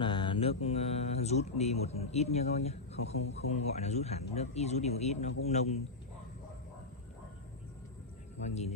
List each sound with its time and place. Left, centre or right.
0.0 s speech: centre
8.4 s speech: left